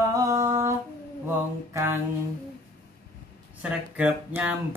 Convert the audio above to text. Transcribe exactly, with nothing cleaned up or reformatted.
Wong kang sregep nyambut.